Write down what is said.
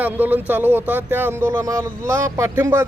आंदोलन चालू होता, त्या आंदोलनाला पाठिंबा.